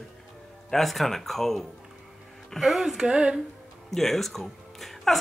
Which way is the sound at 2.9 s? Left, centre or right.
Centre.